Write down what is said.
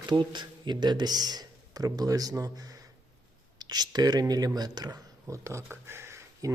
Тут іде десь приблизно 4 мм. Отак. І